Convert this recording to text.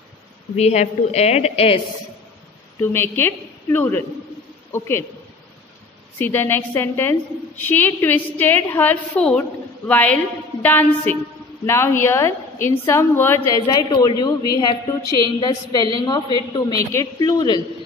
We have to add S to make it plural. Okay. See the next sentence. She twisted her foot while dancing. Now here in some words, as I told you, we have to change the spelling of it to make it plural.